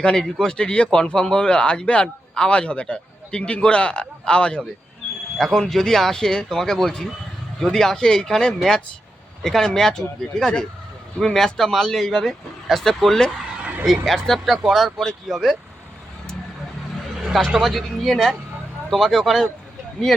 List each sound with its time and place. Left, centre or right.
0.0 s a man's voice: centre
5.5 s speech: centre
17.2 s a sound: centre
17.5 s speech: centre